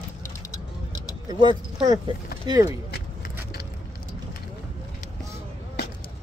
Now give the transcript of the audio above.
It works perfect, period.